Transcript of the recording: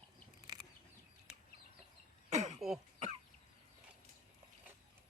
โอ้